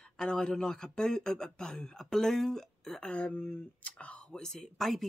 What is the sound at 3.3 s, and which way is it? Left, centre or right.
Speech, left.